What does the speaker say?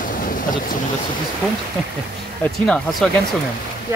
Also zumindest zu diesem Punkt. Tina, hast du Ergänzungen?